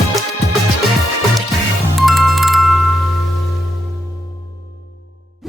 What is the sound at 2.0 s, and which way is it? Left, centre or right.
Music, centre.